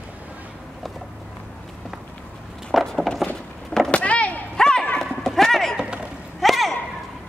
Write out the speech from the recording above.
Hey! Hey! Hey! Hey!